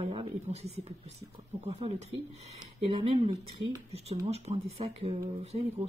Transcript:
Et puis on sait c'est plus possible, quoi. Donc on va faire le tri. Et là même le tri, justement, je prends des sacs, vous savez les gros